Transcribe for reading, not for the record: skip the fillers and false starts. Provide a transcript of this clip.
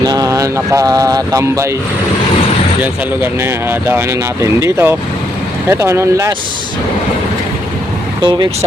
Na nakatambay diyan sa lugar na daanan natin dito. Ito, noong last 2 weeks.